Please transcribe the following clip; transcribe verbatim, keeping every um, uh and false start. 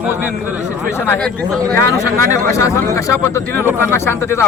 मोजणी सिच्युएशन आहे. या अनुषंगाने प्रशासन कशा पद्धतीने लोकांना शांततेचा.